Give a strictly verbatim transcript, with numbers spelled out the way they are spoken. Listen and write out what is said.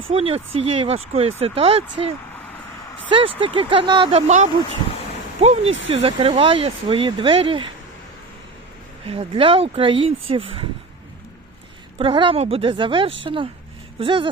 Фоні цієї важкої ситуації все ж таки Канада, мабуть, повністю закриває свої двері для українців. Програма буде завершена. Вже за.